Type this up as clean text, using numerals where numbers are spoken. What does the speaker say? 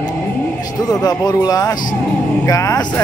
És tudod, a borulás, gáz.